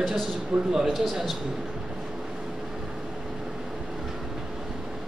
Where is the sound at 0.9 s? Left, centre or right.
Centre.